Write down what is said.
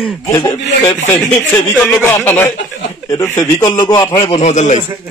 ফেভিকল লগোৱা আঠা নহয়, এইটো ফেভিকল লগোৱা আঠাৰে বনোৱা যেন লাগিছে।